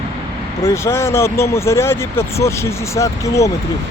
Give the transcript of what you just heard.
Проїжджає на одному заряді 560 км.